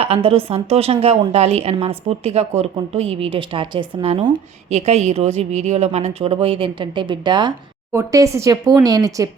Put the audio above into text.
అందరూ సంతోషంగా ఉండాలి అని మనస్ఫూర్తిగా కోరుకుంటూ ఈ వీడియో స్టార్ట్ చేస్తున్నాను. ఇక ఈరోజు వీడియోలో మనం చూడబోయేది ఏంటంటే, బిడ్డ కొట్టేసి చెప్పు, నేను చెప్పి.